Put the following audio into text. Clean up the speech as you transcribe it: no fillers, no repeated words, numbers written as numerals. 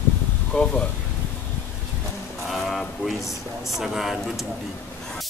Kofa. Ah, boys, saka ndoti kudii?